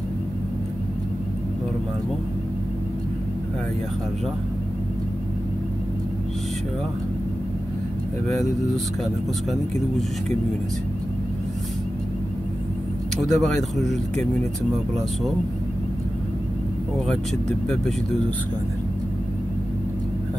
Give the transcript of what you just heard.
Normalement ها هي خارجه. شا دابا هادو دوزو سكانر، كل سكانر كيدوز جوج كاميونات، ودابا غيدخلوا جوج الكاميونات تما بلاصهم وغتشد الباب باش يدوزو سكانر.